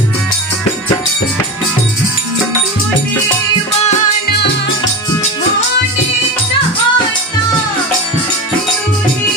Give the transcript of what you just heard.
तू दीवाना होने चाहता।